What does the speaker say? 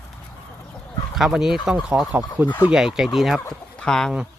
ครับวันนี้ต้องขอขอบคุณผู้ใหญ่ใจดีนะครับ ทาง